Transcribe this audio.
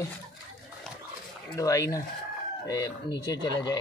दवाई ना नीचे चले जाए।